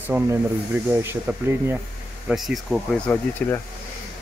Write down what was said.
Энергосберегающее отопление российского производителя.